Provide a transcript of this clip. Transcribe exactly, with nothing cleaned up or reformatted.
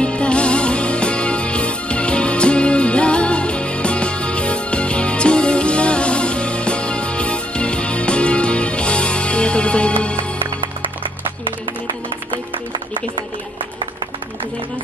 た。 True love, true love。ありがとうございます。君がくれた夏という曲でした。リクエストありがとう。ありがとうございます。